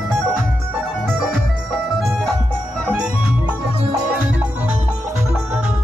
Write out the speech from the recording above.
(no speech)